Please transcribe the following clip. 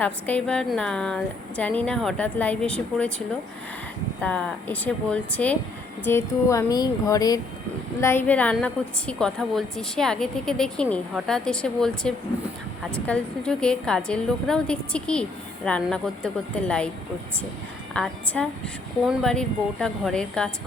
Subscriber না জানি না, হঠাৎ লাইভে এসে পড়েছিল। তা এসে বলছে, যেহেতু আমি ঘরের লাইভে রান্না করছি, কথা বলছি, সে আগে থেকে দেখিনি, হঠাৎ এসে বলছে আজকাল যুগে কাজের লোকরাও দেখছি কি রান্না করতে করতে লাইভ করছে। আচ্ছা, কোন বাড়ির বউটা ঘরের কাজ